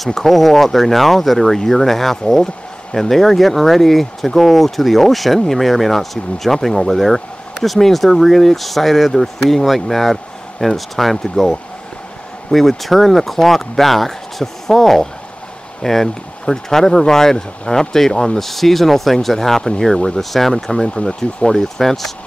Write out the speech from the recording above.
Some coho out there now that are a year and a half old, and they are getting ready to go to the ocean. You may or may not see them jumping over there. It just means they're really excited, they're feeding like mad, and it's time to go. We would turn the clock back to fall and try to provide an update on the seasonal things that happen here, where the salmon come in from the 240th fence.